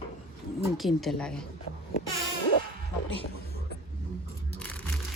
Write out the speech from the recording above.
কিনতে লাগে। বাপরে।